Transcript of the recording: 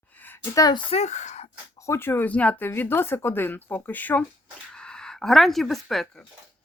Вітаю всіх! Хочу зняти відосик один поки що. Гарантії безпеки.